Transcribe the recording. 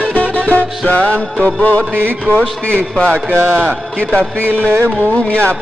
Σαν τον ποντικό στη φάκα, κοίτα φίλε μου μια.